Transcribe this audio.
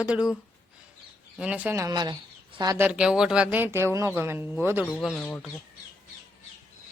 ગોદડું એને છે ને અમારે સાદર કે ઓઢવા દે તે એવું ન ગમે, ગોદડું ગમે ઓઢવું.